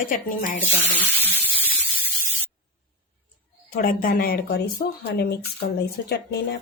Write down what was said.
ચટણીમાં add કરી દઈશું. થોડાક ધાણા એડ કરીશું અને મિક્સ કરી લઈશું ચટણીને.